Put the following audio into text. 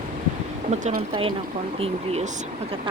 Magkaroon tayo ng konting views. Pagkatapos.